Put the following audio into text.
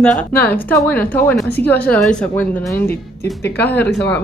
Nada, está bueno, está bueno. Así que vayan a ver esa cuenta, ¿no? Te cagas de risa.